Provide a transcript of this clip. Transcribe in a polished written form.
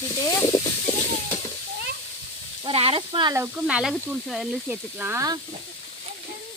ஒரு அரை ஸ்பூன் அளவுக்கு மிளகு தூள் வந்து சேர்த்துக்கலாம்.